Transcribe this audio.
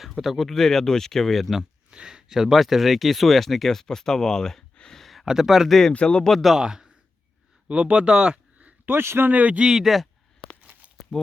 Отак отуди рядочки видно. Зараз бачите, вже які соняшники поставали. А тепер дивимося, лобода. Лобода точно не одійде. Бо